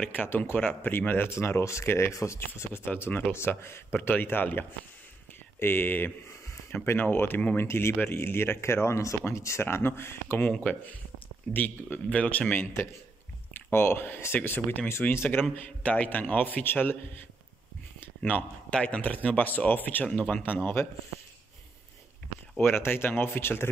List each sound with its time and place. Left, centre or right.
0.1 s speech: left
2.7 s speech: left
3.3 s speech: left
15.5 s speech: left
18.0 s a sound: left
18.7 s speech: centre
22.6 s speech: left